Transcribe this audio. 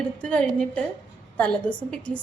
എടുത്ത് കഴിഞ്ഞിട്ട് തലേദിവസം പിക്ലി.